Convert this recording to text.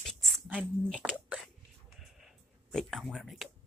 Fix my makeup. Wait, I don't wear makeup.